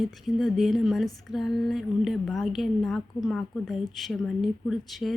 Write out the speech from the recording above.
చేతి కింద దీన మనస్కురాలనై ఉండే భాగ్యం నాకు మాకు దయచేయమని. నీ కుడి చేతి.